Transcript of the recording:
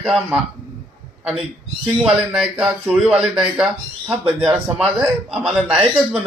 का आणि सिंगवाले नाही का, चोळीवाले नाही का, हा बंजारा समाज आहे. आम्हाला नायकच.